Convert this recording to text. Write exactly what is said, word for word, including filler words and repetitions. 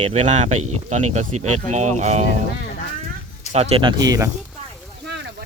เวลาไปอีก ตอนนี้ก็สิบเอ็ดโมงเอ่อ ยี่สิบเจ็ดนาทีแล้ว เฮาน่ะบ่